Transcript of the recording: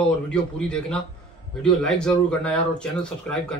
और वीडियो पूरी देखना, वीडियो लाइक ज़रूर करना यार, और चैनल सब्सक्राइब करना।